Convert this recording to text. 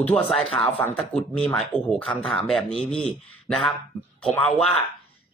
ทวดทรายขาวฝังตะกรุดมีไหมโอ้โหคำถามแบบนี้พี่นะครับผมเอาว่า